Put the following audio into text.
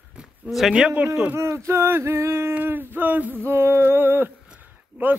Sen niye korktun?